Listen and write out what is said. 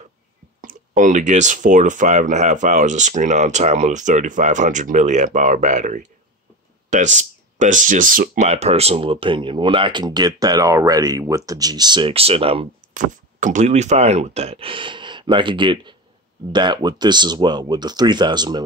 Only gets 4 to 5.5 hours of screen on time with a 3500 milliamp hour battery. That's just my personal opinion. When I can get that already with the G6, and I'm completely fine with that. And I could get that with this as well, with the 3000